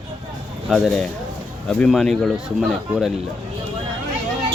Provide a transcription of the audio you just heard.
ಆದರೆ ಅಭಿಮಾನಿಗಳು ಸುಮ್ಮನೆ ಕೂರಲಿಲ್ಲ.